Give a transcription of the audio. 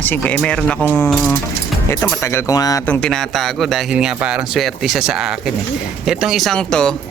Ko, eh meron akong, ito matagal ko nga itong tinatago dahil nga parang swerte siya sa akin eh. Itong isang to,